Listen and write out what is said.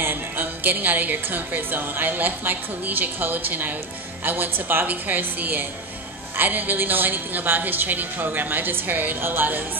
And getting out of your comfort zone. I left my collegiate coach and I went to Bobby Kersee, and I didn't really know anything about his training program. I just heard a lot of